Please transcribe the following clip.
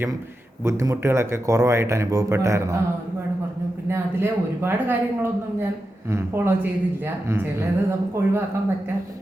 ബുദ്ധിമുട്ടുകളൊക്കെ കുറവായിട്ട് അനുഭവപ്പെട്ടായിരുന്നോ? ഒരുപാട് കുറഞ്ഞു. പിന്നെ അതിലെ ഒരുപാട് കാര്യങ്ങളൊന്നും ഞാൻ ഫോളോ ചെയ്തില്ല. ചിലത് നമുക്ക് ഒഴിവാക്കാൻ പറ്റാത്ത.